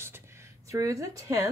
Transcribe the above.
Through the 10th.